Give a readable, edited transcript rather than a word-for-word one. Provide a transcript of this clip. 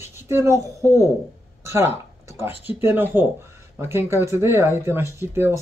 引き手の方からとか、引き手の方、喧嘩四つで相手の引き手を